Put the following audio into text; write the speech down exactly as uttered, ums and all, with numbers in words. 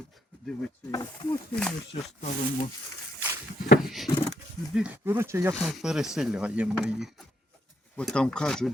Дивіться, як осінь, ось ставимо сюди. Коротше, як ми переселяємо їх. Бо там кажуть,